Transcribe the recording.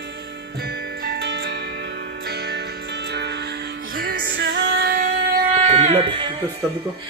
You say Kanila, ito sa tabi ko.